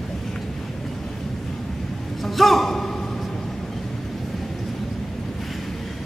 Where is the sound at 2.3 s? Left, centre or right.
Centre.